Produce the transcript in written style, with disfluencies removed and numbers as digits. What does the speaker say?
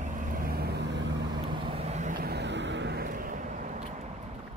(no speech)